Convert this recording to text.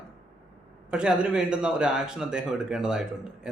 പക്ഷേ അതിന് വേണ്ടുന്ന ഒരു ആക്ഷൻ അദ്ദേഹം എടുക്കേണ്ടതായിട്ടുണ്ട്.